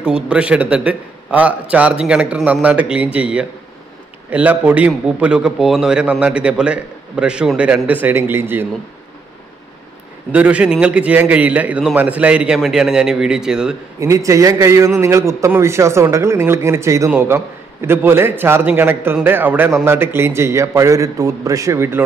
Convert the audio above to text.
Tooth brush എടുത്തിട്ട് ആ charging connector നന്നായിട്ട് ക്ലീൻ ചെയ്യുക. എല്ലാ പൊടിയും പൂപ്പലും ഒക്കെ പോകുന്നവരെ നന്നായിട്ട് ഇതേപോലെ ബ്രഷ് കൊണ്ട് രണ്ട് സൈഡും ക്ലീൻ ചെയ്യുന്നു. ഇതൊരു പക്ഷേ നിങ്ങൾക്ക് ചെയ്യാൻ കഴിയില്ല, ഇതൊന്ന് മനസ്സിലായിരിക്കാൻ വേണ്ടിയാണ് ഞാൻ ഈ വീഡിയോ ചെയ്തത്. ഇനി ചെയ്യാൻ കഴിയുമെന്ന് നിങ്ങൾക്ക് ഉത്തമ വിശ്വാസം ഉണ്ടെങ്കിൽ നിങ്ങൾക്കിങ്ങനെ ചെയ്തു നോക്കാം. ഇതുപോലെ ചാർജിങ് കണക്ടറിന്റെ അവിടെ നന്നായിട്ട് ക്ലീൻ ചെയ്യുക. പഴയൊരു ടൂത്ത് ബ്രഷ് വീട്ടിലുണ്ടെങ്കിൽ.